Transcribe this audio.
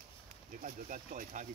你较做较再卡去。